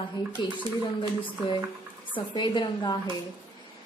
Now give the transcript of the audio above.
आहे, केशरी रंग दिसतोय, सफेद रंग आहे.